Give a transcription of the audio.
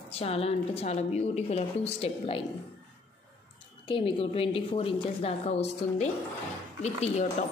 చాలా అంటే చాలా beautiful 2 step line. Okay, మీకు 24 ఇంచెస్ దాకా వస్తుంది with ear top.